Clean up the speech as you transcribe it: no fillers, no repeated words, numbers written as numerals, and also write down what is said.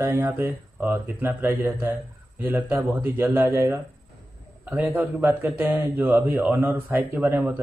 है यहाँ पे और कितना प्राइस रहता है। मुझे लगता है बहुत ही जल्द आ जाएगा। अगले खबर की बात करते हैं जो अभी ऑनर 5 के बारे में।